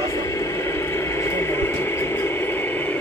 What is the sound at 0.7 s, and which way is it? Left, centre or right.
Radio, left.